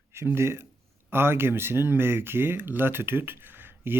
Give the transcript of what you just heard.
Şimdi A gemisinin mevkii latitude.